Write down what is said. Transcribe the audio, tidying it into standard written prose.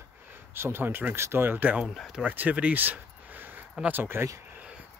Sometimes rinks dial down their activities, and that's okay.